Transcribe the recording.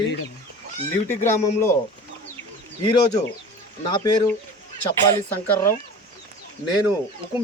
లివిటి గ్రామంలో ఈరోజు నా పేరు చప్పాలి శంకర్రావు. నేను.